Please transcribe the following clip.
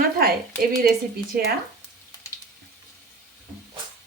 ન થાય એવી રેસીપી છે આ.